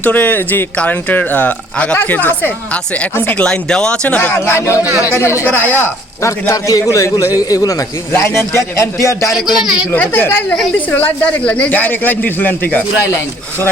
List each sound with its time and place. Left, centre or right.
0.0 s speech: left
4.4 s speech: left
5.5 s speech: left
6.2 s a man's voice: left
7.3 s a man's voice: left
8.1 s a man's voice: left
9.3 s a man's voice: centre
9.9 s speech: left